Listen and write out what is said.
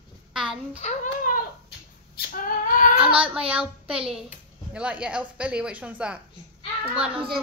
And I like my elf Billy. You like your elf Billy? Which one's that? The one on